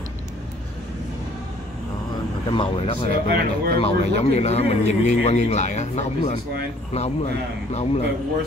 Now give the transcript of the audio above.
Đó, cái màu này rất là đẹp luôn cả nhà. Cái màu này giống như nó mình nhìn nghiêng qua nghiêng lại á, nó ống lên, nó ống lên, nó ống lên.